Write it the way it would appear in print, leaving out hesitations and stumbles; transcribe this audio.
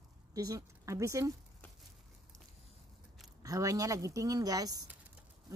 Di sini habisin. Hawanya lagi dingin guys.